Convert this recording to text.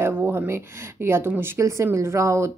वो हमें या तो मुश्किल से मिल रहा होता।